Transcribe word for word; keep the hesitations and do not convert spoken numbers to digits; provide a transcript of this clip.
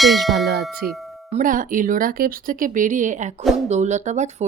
বেশ ভালো আছি। আমরা ইলোরা কেভস থেকে বেরিয়ে এখন দৌলতাবাদ।